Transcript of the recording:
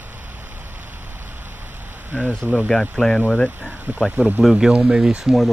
There's a little guy playing with it. Look like little bluegill, maybe some more of